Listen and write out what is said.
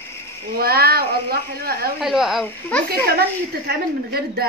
Wow، الله، حلوة قوي. حلوة قوي. ممكن كمان تتعمل من غير ده.